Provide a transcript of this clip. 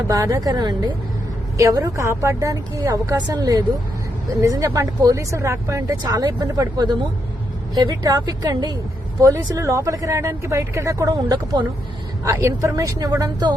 బాధాకరం అండి. ఎవరు కాపాడడానికి అవకాశం లేదు. నిజం చెప్పాలంటే పోలీసులు రాకపోయింటే చాలా ఇబ్బంది పడిపోదాము. హెవీ ట్రాఫిక్ అండి. పోలీసులు లోపలికి రావడానికి బయటకు వెళ్ళడానికి కూడా ఉండకపోను. ఆ ఇన్ఫర్మేషన్ ఇవ్వడంతో.